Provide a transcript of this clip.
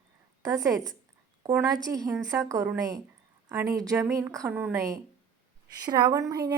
तसेच कोणाची हिंसा करू नये आणि जमीन खणू नये. श्रावण महिन्यात.